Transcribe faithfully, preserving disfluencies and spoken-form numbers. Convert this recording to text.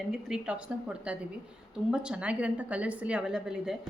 Three ಟಾಪ್ಸ್ನ ಕೊಡ್ತಾ ಇದ್ದೀವಿ. ತುಂಬ ಚೆನ್ನಾಗಿರೋಂಥ ಕಲರ್ಸಲ್ಲಿ ಅವೈಲೇಬಲ್ ಇದೆ.